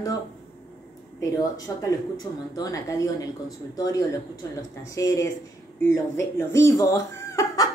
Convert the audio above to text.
Pero yo acá lo escucho un montón, acá digo en el consultorio, lo escucho en los talleres, lo vivo.